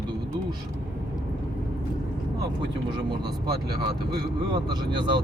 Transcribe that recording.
В душ. Ну, а потім вже можна спати лягати. Вивантаження завтра.